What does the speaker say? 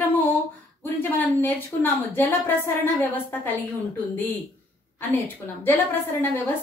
గురించి మనం నేర్చుకున్నాము, జల ప్రసరణ వ్యవస్థ కలిగి ఉంటుంది అని నేర్చుకున్నాం. జల ప్రసరణ వ్యవస్థ.